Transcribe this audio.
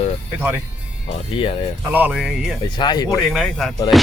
อ ไม่ถอดดิ อ๋อที่อะไรอะ ทะเลาะเลยไอ้เหี้ย ไม่ใช่ พูดเองนะไอ้สัตว์ อะไร